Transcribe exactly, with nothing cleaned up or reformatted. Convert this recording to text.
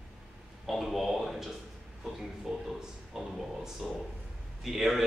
on the wall and just putting the photos on the wall. So the area.